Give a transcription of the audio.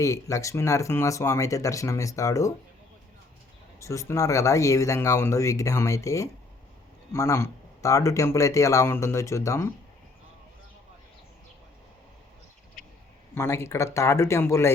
లక్ష్మీ నరసింహస్వామి అయితే దర్శనమిస్తాడు. చూస్తున్నారు కదా ఏ విధంగా ఉందో విగ్రహం అయితే. మనం థర్డ్ టెంపుల్ అయితే ఎలా ఉంటుందో చూద్దాం. మనకి ఇక్కడ థర్డ్ టెంపుల్.